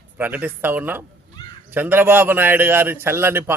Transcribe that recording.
ప్రకటిస్తూ ఉన్నాం. చంద్రబాబు నాయుడు గారి చల్లని